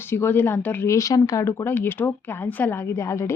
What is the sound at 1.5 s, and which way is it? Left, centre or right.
A woman's voice, left.